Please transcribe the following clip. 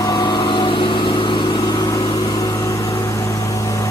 (no speech)